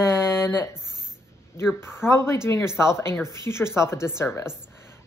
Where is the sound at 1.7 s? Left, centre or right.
Left.